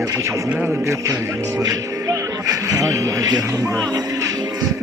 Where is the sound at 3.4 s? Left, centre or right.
Right.